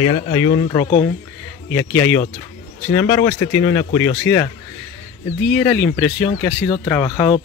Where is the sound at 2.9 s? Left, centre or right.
Centre.